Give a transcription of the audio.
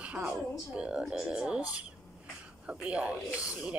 How good it is. Hope you guys see.